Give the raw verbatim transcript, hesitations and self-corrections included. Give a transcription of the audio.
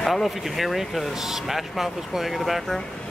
I don't know if you can hear me because Smash Mouth is playing in the background.